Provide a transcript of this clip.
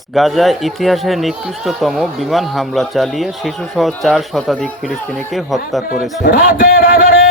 গাজায় ইতিহাসের নিকৃষ্টতম বিমান হামলা চালিয়ে শিশুসহ ৪ শতাধিক ফিলিস্তিনিকে হত্যা করেছে। রাতের আধারে।